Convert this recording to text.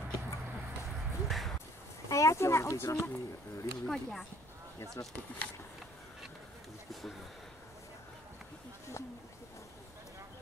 A já tě naučím koťák. Já se vás popíšu. Abys to poznal.